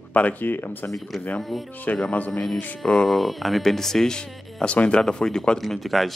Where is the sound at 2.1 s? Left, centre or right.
Left.